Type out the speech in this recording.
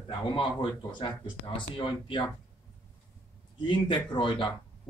Omaa hoitoa, sähköistä asiointia, integroida.